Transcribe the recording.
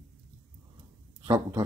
საკუთარ.